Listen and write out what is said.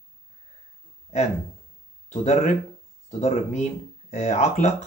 أن تدرب مين؟ عقلك.